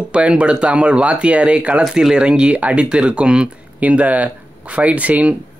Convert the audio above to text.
பயன்படுத்தாமல் வாத்தியாரே களத்தில் இறங்கி அடித்திருக்கும் இந்த ஃபைட் சீன்.